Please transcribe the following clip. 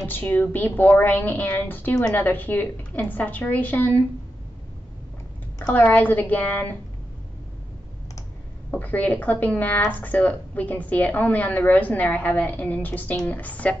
To be boring and do another hue and saturation. Colorize it again. We'll create a clipping mask so we can see it only on the rose, and there I have an interesting